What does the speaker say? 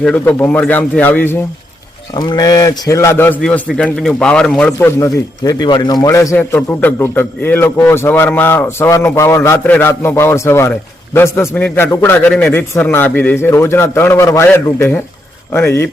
ખેડૂતો ભમર ગામથી આવી છે. અમને છેલ્લા 10 દિવસથી કન્ટિન્યુ પાવર મળતો જ નથી. ખેતીવાડીનો મળે છે તો તૂટક તૂટક. એ લોકો સવારમાં સવારનો પાવર રાત્રે, રાતનો પાવર સવારે, 10-10 મિનિટના ટુકડા કરીને રીતસરના આપી દે છે. રોજના 3 વાર વાયર તૂટે છે અને એ.